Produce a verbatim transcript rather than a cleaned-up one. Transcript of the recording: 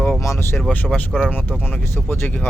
মানুষের বসবাস করার মতো কোনো কিছু উপযোগী হয়।